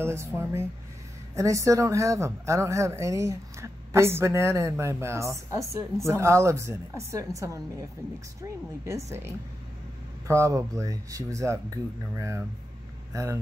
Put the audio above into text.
For me, and I still don't have them. I don't have any big banana in my mouth with olives in it. A certain someone may have been extremely busy. Probably. She was out gooting around. I don't